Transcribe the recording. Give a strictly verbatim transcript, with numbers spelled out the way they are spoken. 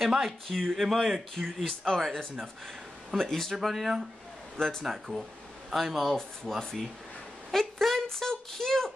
Am I cute? Am I a cute Easter? Alright, that's enough. I'm an Easter bunny now? That's not cool. I'm all fluffy. It's, I'm so cute.